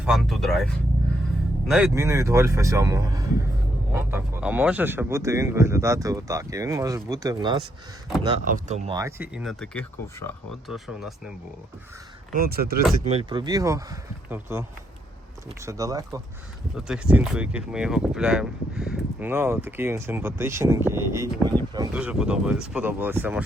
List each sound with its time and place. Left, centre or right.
0.0 s speech: centre
8.4 s speech: right
9.0 s speech: centre
12.3 s speech: right
13.1 s speech: centre
15.6 s speech: centre